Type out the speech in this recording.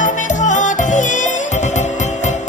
ไม่ทอดทิ้ง